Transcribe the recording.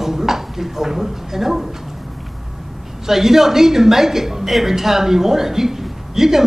Over and over and over. So you don't need to make it every time you want it. You can.